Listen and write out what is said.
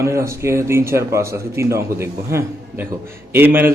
আজকে 3, 4, 5, আজকে তিনটা অঙ্ক দেখবো। হ্যাঁ, দেখো, এ মাইনাস।